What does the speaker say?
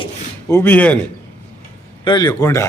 ઊભી હે ને. જોઈ લ્યો કોંઢા.